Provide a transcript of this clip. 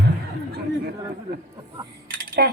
का?